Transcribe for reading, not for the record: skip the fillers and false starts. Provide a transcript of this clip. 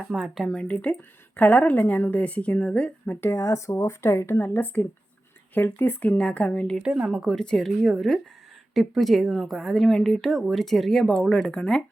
മാറ്റാൻ വേണ്ടിയിട്ട്, കളറല്ല ഞാൻ ഉദ്ദേശിക്കുന്നത്, മറ്റേ ആ സോഫ്റ്റായിട്ട് നല്ല സ്കിൻ, ഹെൽത്തി സ്കിന്നാക്കാൻ വേണ്ടിയിട്ട് നമുക്കൊരു ചെറിയൊരു ടിപ്പ് ചെയ്ത് നോക്കാം. അതിന് വേണ്ടിയിട്ട് ഒരു ചെറിയ ബൗൾ എടുക്കണേ.